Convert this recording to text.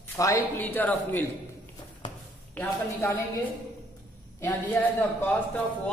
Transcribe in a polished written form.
5 litre of milk. यहाँ पर निकालेंगे, यहाँ दिया है the cost of.